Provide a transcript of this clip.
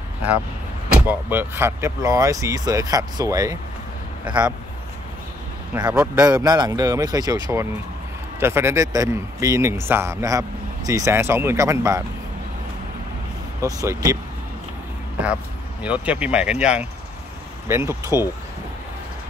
นะครับเบาะเบอะขัดเรียบร้อย สีเสือขัดสวย นะครับ รถเดิมหน้าหลังเดิมไม่เคยเฉี่ยวชน จัดไฟแนนซ์ได้เต็มปี 13 นะครับ 429,000 บาท รถสวยกิฟ นะครับ มีรถเที่ยวปีใหม่กันยัง เบนซ์ถูกๆ